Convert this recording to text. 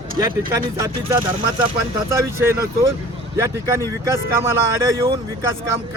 या ठिकाणी जातीचा, धर्माचा, पंथाचा विषय नसून या ठिकाणी विकास कामाला आड येऊन विकास काम.